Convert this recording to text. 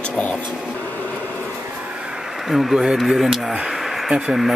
Off. And we'll go ahead and get in FM mode.